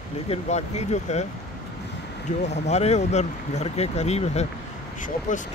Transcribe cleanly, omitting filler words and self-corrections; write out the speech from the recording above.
लेकिन बाकी जो है, जो हमारे उधर घर के करीब है शॉपर्स।